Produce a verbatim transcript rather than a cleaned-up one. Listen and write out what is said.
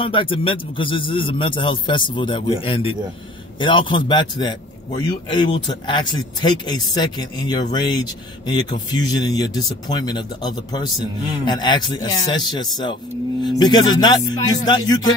Comes back to mental, because this is a mental health festival that we Yeah, ended. yeah. It all comes back to that. Were you able to actually take a second in your rage and your confusion and your disappointment of the other person mm. and actually Yeah. assess yourself? Because it's not, it's not, you can.